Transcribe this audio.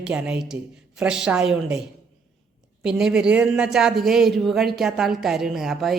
കഴിക്കാനായിട്ട് ഫ്രഷ് ആയോണ്ടേ. പിന്നെ ഇവർ എന്ന് വെച്ചാൽ അധികം എരിവ് കഴിക്കാത്ത ആൾക്കാരാണ്. അപ്പോൾ.